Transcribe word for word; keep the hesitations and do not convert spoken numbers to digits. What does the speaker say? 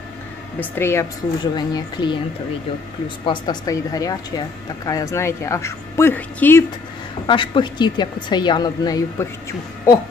Быстрее обслуживание клиентов идет. Плюс паста стоит горячая, такая, знаете, аж пыхтит, аж пыхтит, як оце я над нею пыхтю. О!